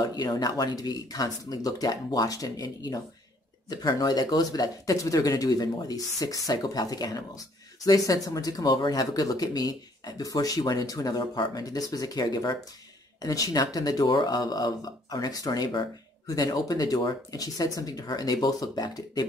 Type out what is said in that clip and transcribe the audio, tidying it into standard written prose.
You know, not wanting to be constantly looked at and watched and you know, the paranoia that goes with that. That's what they're going to do even more, these sick psychopathic animals. So they sent someone to come over and have a good look at me before she went into another apartment. And this was a caregiver. And then she knocked on the door of our next door neighbor, who then opened the door, and she said something to her, and they both looked back.